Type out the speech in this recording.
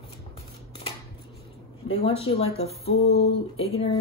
They want you like a fool, ignorant.